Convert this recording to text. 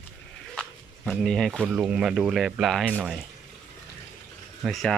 วันนี้ให้คุณลุงมาดูแลปลาให้หน่อย เมื่อเช้า